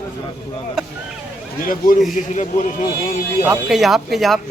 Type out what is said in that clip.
যেটা বড় হয়েছে সেটা বড় সমান সমান বিয়ে। Half KG, half KG, half.